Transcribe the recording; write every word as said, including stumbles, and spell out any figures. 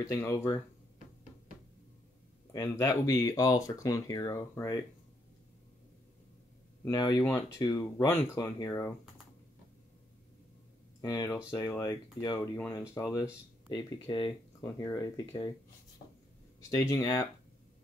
Everything over. And that will be all for Clone Hero, right? Now you want to run Clone Hero, and it'll say like, yo, do you want to install this? A P K, Clone Hero A P K. Staging app.